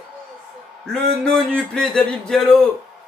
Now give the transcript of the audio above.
Le nonuplé d'Habib Diallo.